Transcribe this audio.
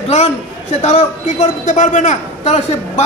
Gland সে তারা কি করতে পারবে না, তারা সে।